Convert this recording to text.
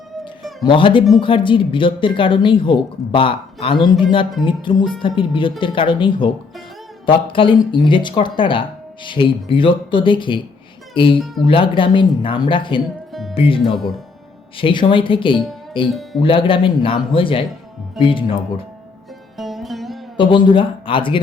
মহাদেব মুখার্জির বীরত্বের কারণেই হোক বা আনন্দীনাথ মিত্র মুস্তাফির বীরত্বের কারণেই হোক, তৎকালীন ইংরেজ কর্তারা সেই বীরত্ব দেখে এই উলা গ্রামের নাম রাখেন বীরনগর। সেই সময় থেকেই এই উলা গ্রামের নাম হয়ে যায় বীরনগর। তো বন্ধুরা, আজকের